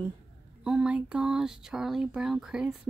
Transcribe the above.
Oh my gosh, Charlie Brown Christmas.